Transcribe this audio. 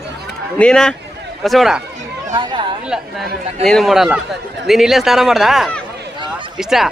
ನೀನಾ ಬಸವಡ? ನೀನು ಮಾಡಲ್ಲ. ನೀನು ಇಲ್ಲೇ ಸ್ನಾನ ಮಾಡ್ದಾ? ಇಷ್ಟ?